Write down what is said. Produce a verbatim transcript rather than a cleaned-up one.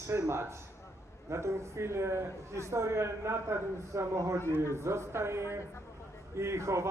Trzymać. Na tę chwilę historia na tym samochodzie zostaje i chowa.